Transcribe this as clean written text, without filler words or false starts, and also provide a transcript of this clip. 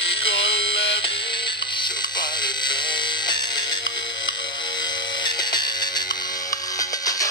Gonna let me.